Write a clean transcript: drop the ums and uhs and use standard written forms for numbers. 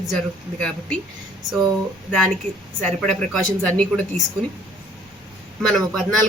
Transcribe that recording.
జరుగుతుంది కాబట్టి సో దానికి సరిపడా ప్రికాషన్స్ అన్నీ కూడా తీసుకుని మనము 14.